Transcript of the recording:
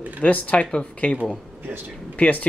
This type of cable. PS2. PS2.